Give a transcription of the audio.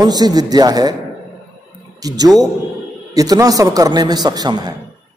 सी विद्या है कि जो इतना सब करने में सक्षम है?